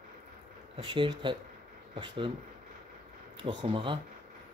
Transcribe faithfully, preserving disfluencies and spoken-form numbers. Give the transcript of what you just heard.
Və şeiri başladım oxumağa.